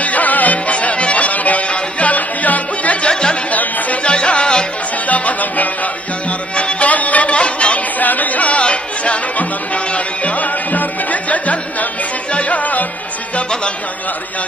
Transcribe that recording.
Yar, sen balam yanar yar, yar bu gece gelmem size yar, size balam yanar yanar. Allah'ım Allah'ım seni yar, sen balam yanar yar, yar bu gece gelmem size yar, size balam yanar yar.